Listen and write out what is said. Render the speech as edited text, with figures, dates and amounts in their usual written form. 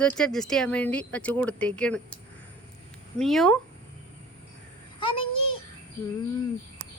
വെച്ച് അഡ്ജസ്റ്റ് ചെയ്യാൻ വേണ്ടി വെച്ച് കൊടുത്തേക്കാണ്. മിയോ. അനങ്ങി.